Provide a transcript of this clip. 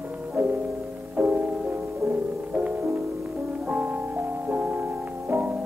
(no speech)